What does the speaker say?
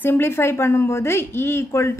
Simplify பண்ணும்போது E equal.